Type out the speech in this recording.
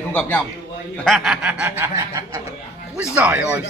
Không gặp nhau. Úi giời ơi.